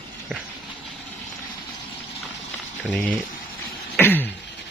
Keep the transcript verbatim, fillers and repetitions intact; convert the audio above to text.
ตัวนี้